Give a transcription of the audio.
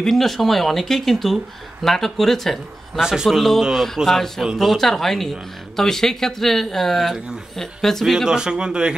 বিভিন্ন সময় অনেকেই কিন্তু নাটক করেছেন, নাটক করলেও প্রচার হয়নি। তবে সেই ক্ষেত্রে দর্শক বন্ধু।